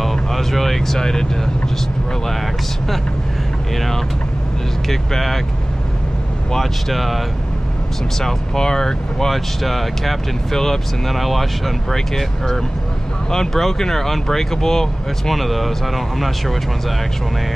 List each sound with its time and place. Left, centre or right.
0.0 s vehicle: centre
3.7 s speech: centre
6.5 s speech: centre
8.2 s speech: centre
9.3 s speech: centre